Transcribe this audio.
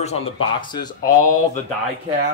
On the boxes, all the die cast.